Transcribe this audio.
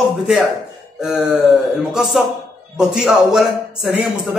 بتاعه المقصه بطيئه اولا، ثانيا مستوى.